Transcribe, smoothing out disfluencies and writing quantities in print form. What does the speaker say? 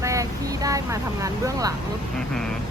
แรกที่ได้มาทำงานเบื้องหลัง อือหือ